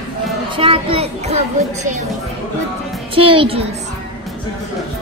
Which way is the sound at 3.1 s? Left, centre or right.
Centre.